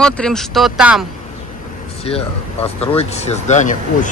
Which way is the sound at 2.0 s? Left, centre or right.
Centre.